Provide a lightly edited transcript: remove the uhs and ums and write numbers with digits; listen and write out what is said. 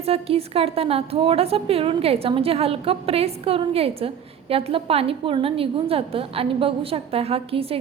किस काढताना थोडासा पिळून घ्यायचा, म्हणजे हलकं प्रेस करून घ्यायचं, यातलं पाणी पूर्ण निघून जातं. आणि बघू शकता हा किस.